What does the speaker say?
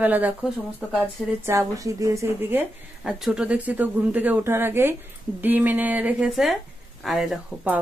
বেলা দেখো সমস্ত কাজ সেরে চা বসিয়ে দিয়েছে এইদিকে। আর ছোট দেখছি তো ঘুম থেকে ওঠার আগেই ডিম এনে রেখেছে। আর এই দেখো।